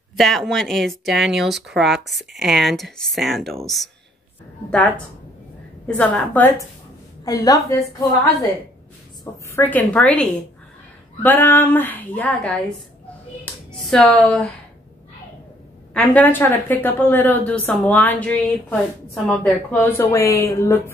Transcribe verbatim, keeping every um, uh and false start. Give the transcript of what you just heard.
That one is Daniel's Crocs and sandals. That is a lot, but I love this closet. So freaking pretty. But um, yeah, guys. So I'm gonna try to pick up a little, do some laundry, put some of their clothes away, look